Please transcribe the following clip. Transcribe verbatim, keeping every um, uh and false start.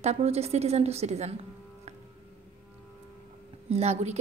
তারপর হচ্ছে citizen two citizen, নাগরিকের।